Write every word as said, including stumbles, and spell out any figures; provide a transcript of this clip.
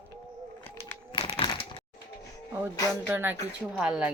ওর যন্ত্রণা কিছু ভাল লাগে।